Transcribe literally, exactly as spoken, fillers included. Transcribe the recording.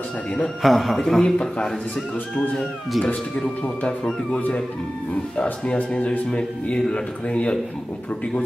आ रही है ना। हाँ, हाँ, लेकिन ये प्रकार है, जैसे क्रस्टोज है, क्रस्ट के रूप में होता है, फ्रूटिकोज है, आसनी आसनी जो इसमें ये लटक रहे हैं या फ्रूटिकोज।